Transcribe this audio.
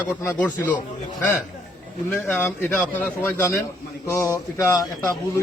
ঘটনা ঘটছিল, হ্যাঁ, এটা আপনারা সবাই জানেন। তো এটা একটা ভুল।